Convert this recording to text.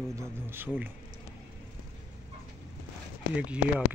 14 2 16। एक ये आ।